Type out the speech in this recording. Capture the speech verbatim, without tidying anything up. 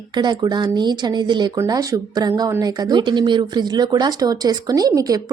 ఎక్కడ కూడా నీచ్ అనేది లేకుండా శుభ్రంగా ఉన్నాయి కదా. వీటిని మీరు ఫ్రిడ్జ్ లో కూడా స్టోర్ చేసుకుని మీకు ఎప్పుడు.